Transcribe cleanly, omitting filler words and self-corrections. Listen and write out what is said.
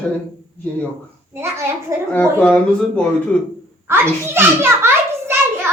Şey yok. Neden ayaklarım boyu? Ayaklarımızın boyutu. Eşit Abi güzel ya. Ay güzel ya.